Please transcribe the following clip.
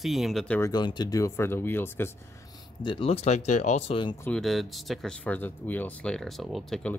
theme that they were going to do for the wheels, because it looks like they also included stickers for the wheels later. So we'll take a look.